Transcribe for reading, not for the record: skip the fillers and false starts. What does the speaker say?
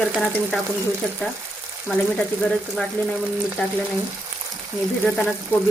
करताना तुम्ही टाकून घेऊ शकता. मला मिठाची गरज वाटली नाही म्हणून मीठ टाकलं नाही. मी भिजवतानाच कोबी.